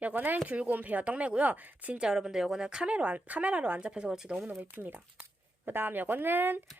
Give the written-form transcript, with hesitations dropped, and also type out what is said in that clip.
요거는 귤곰 베어 떡메고요. 진짜 여러분들 요거는 카메라로 안 잡혀서 그렇지 너무너무 이쁩니다. 그 다음 요거는